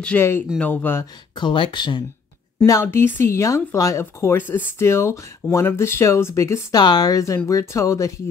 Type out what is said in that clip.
J Nova collection. Now, DC Young Fly, of course, is still one of the show's biggest stars, and we're told that he